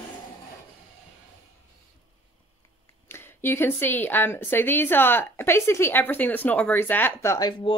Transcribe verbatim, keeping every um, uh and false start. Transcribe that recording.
You can see, um, so these are basically everything that's not a rosette that I've worn.